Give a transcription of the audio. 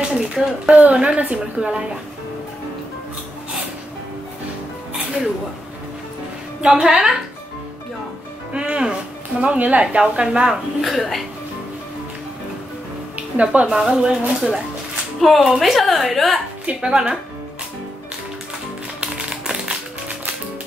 สนิเกอร์ เออ นั่นน่ะสิมันคืออะไรอ่ะ ไม่รู้อ่ะ ยอมแพ้นะ ยอม มันต้องอย่างนี้แหละเจ้ากันบ้าง คืออะไร เดี๋ยวเปิดมาก็รู้เองว่ามันคืออะไร โห ไม่เฉลยด้วย ผิดไปก่อนนะ